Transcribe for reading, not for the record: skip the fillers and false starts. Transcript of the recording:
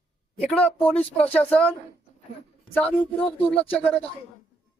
इकडं पोलीस प्रशासन जाणीवपूर्वक दुर्लक्ष करत आहे.